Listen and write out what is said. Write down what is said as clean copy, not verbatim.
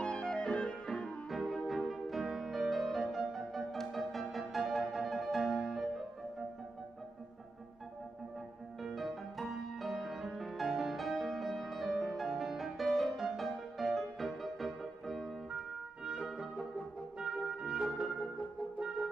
(no speech)